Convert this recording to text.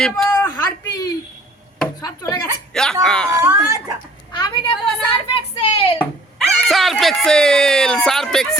Harpic সব চলে গেছে। আমি নেব Surf Excel. Surf Excel, Surf.